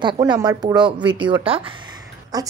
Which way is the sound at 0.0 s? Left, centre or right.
Centre.